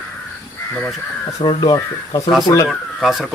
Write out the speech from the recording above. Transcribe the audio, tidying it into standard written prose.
എന്താ മാഷെ? കാസർഗോഡ് ഡ്വാർഫ്, കാസർഗോഡ് കുള്ളൻ. കാസർഗോഡ്.